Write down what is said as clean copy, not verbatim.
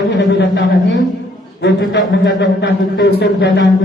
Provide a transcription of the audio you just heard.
Habis datang ni, dia juga menjaga rumah kita untuk jalan.